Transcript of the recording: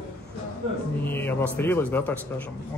не обострилась, да, так скажем.